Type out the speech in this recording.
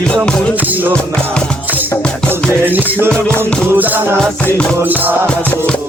মূল ছিল না, এত যে নিঠুর বন্ধু জানা ছিল না গো।